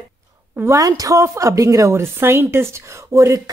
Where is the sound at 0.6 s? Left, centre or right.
Right.